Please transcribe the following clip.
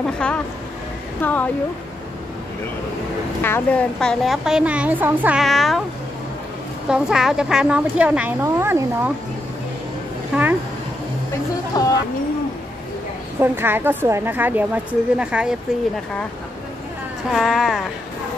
นะคะ How are you? สาวเดินไปแล้วไปไหนสองสาว สองสาวจะพาน้องไปเที่ยวไหนเนาะนี่เนาะ ฮะ ไปซื้อทอง คนขายก็สวยนะคะ เดี๋ยวมาซื้อนะคะ FC นะคะ ค่ะ